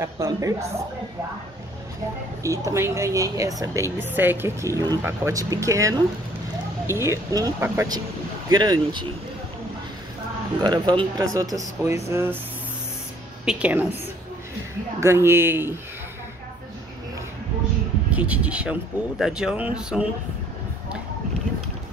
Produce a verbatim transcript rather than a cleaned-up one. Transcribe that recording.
Pampers. E também ganhei essa Baby Sec aqui, um pacote pequeno e um pacote grande. Agora vamos para as outras coisas pequenas. Ganhei kit de shampoo da Johnson.